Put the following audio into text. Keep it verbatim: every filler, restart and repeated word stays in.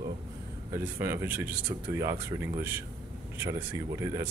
So I just eventually just took to the Oxford English to try to see what it has.